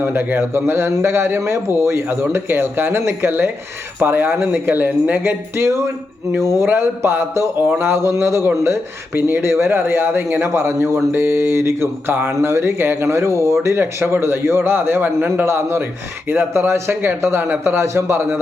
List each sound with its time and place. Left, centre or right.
0.0 s speech: right
6.7 s speech: right